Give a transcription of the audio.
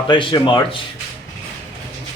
28শে March.